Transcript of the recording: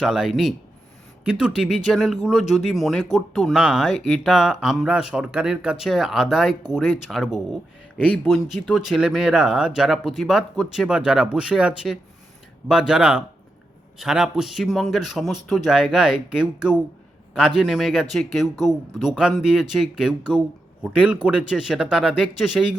চালায়নি। কিন্তু টিভি চ্যানেলগুলো যদি মনে করতো না এটা আমরা সরকারের কাছে আদায় করে ছাড়ব, এই বঞ্চিত ছেলেমেয়েরা যারা প্রতিবাদ করছে বা যারা বসে আছে বা যারা সারা পশ্চিমবঙ্গের সমস্ত জায়গায় কেউ কেউ কাজে নেমে গেছে, কেউ কেউ দোকান দিয়েছে, কেউ কেউ হোটেল করেছে, সেটা তারা দেখছে, সেই।